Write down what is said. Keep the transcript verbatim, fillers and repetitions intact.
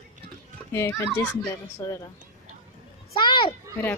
ఏ cut చేసింది సోదరా. Sir.